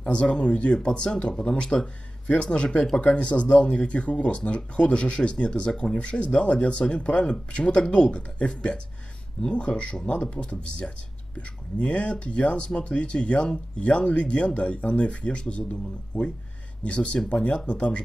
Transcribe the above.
Озорную идею по центру, потому что ферзь на g5 пока не создал никаких угроз. Хода g6 нет из-за конь f6, да, ладья c1, правильно. Почему так долго-то? F5. Ну хорошо, надо просто взять пешку. Нет, Ян, смотрите, Ян легенда, а на fe что задумано? Ой, не совсем понятно, там же.